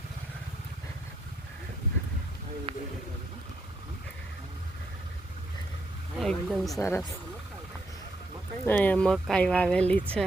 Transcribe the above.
એકદમ સરસ. અહીંયા મકાઈ વાવેલી છે.